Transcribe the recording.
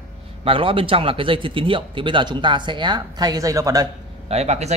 Và lõi bên trong là cái dây tín hiệu. Thì bây giờ chúng ta sẽ thay cái dây nó vào đây. Đấy, và cái dây.